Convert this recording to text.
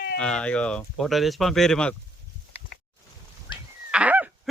ఇగో photo తీసి పంపేరు మాకు.